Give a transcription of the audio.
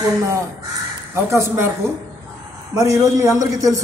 ఉన్న అవకాశం మేరకు మరి ఈరోజు మీ అందరికీ తెలుసు.